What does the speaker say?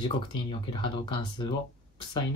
時刻 t における波動関数を psi。